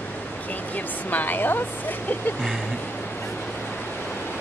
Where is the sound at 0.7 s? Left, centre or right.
Left.